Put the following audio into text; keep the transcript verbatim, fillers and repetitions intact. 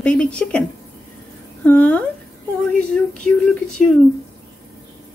Baby chicken. Huh? Oh, he's so cute. Look at you.